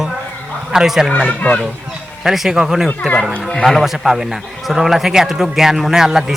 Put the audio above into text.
আর ওই চ্যানেল মালিক বড়, তাহলে সে কখনোই উঠতে পারবে না, ভালোবাসা পাবে না। ছোটবেলা থেকে এতটুকু জ্ঞান মনে হয় আল্লাহ।